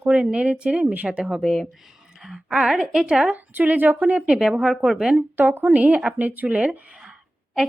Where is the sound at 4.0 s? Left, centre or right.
Right.